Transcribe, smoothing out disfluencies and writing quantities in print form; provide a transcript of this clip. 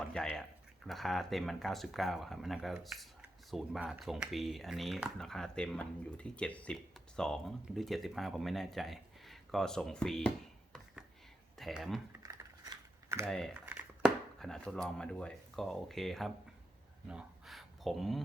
อดใหญ่อะราคาเต็มมัน 99อะครับอันนั้นก็0 บาทส่งฟรี อันนี้ราคาเต็มมันอยู่ที่ 72 หรือ 75 ผมไม่แน่ใจ ก็ส่งฟรี แถมได้ขนาดทดลองมาด้วย ก็โอเคครับเนาะผม